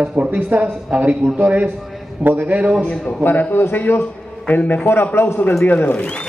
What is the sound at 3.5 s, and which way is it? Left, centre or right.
A man's voice, left.